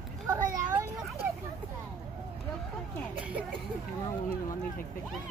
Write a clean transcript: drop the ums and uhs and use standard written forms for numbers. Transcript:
Oh, that one looks like Camera won't even let me take pictures.